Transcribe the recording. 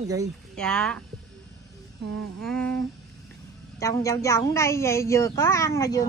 Gì? Dạ. Trồng vòng vòng đây vậy vừa có ăn mà vừa.